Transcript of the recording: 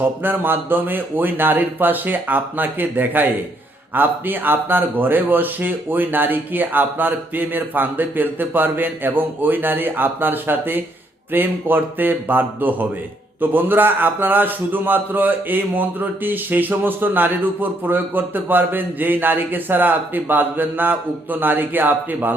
স্বপ্নের মাধ্যমে ওই নারীর পাশে আপনাকে দেখায় আপনি আপনার ঘরে বসে ওই নারীকে আপনার প্রেমের ফান্দে ফেলতে পারবেন এবং ওই নারী আপনার সাথে প্রেম করতে বাধ্য হবে। তো বন্ধুরা, আপনারা শুধুমাত্র এই মন্ত্রটি সেই সমস্ত নারীর উপর প্রয়োগ করতে পারবেন যেই নারীকে ছাড়া আপনি বাঁচবেন না, উক্ত নারীকে আপনি ভালো।